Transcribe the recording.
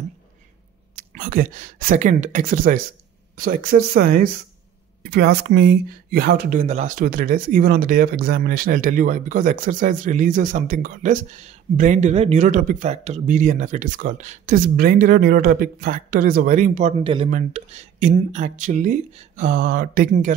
Okay, second, exercise. So exercise, if you ask me, you have to do in the last 2-3 days, even on the day of examination. I'll tell you why. Because exercise releases something called as brain-derived neurotrophic factor, BDNF it is called. This brain-derived neurotrophic factor is a very important element in actually taking care